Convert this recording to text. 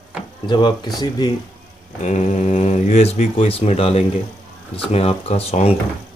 जब आप किसी भी USB को इसमें डालेंगे जिसमें आपका सॉन्ग है।